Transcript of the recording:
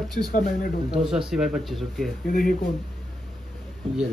25 का मैग्नेट होता है। 280 बाई 25, ओके। ये देखिए कौन, ये।